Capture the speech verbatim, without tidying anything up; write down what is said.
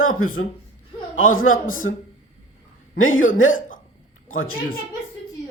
Ne yapıyorsun? Ağzına atmışsın. Ne yiyor? Ne kaçırıyorsun? Ekmek ve süt yiyor.